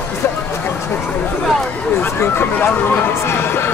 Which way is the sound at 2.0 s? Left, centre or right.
Left.